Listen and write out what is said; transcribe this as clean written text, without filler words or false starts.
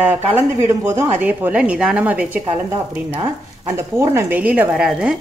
கலந்து விடும்போதும் அதே போல் நிதானமாக வச்சு கலந்தோம் அப்படின்னா அந்த பூர்ணம் வெளியில் வராது.